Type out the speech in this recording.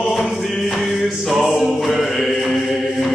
This away.